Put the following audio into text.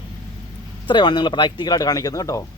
ഇത്രയുമാണ് നിങ്ങൾ പ്രാക്ടിക്കലായിട്ട് കാണിക്കുന്നത് കേട്ടോ.